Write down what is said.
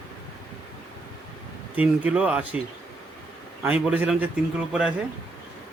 3 kilo 80। আমি বলেছিলাম যে 3 কিলো উপরে আছে।